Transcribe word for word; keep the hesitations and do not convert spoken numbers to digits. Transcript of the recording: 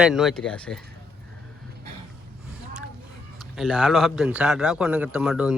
નોતર્યા છે. એટલે હાલો હબદન સાર રાખો, નકર તમારે.